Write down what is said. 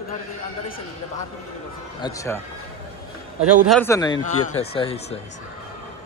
अंदर ही से निकले, बाहर नहीं निकले। अच्छा अच्छा, उधर से नहीं किए थे, सही सही सही।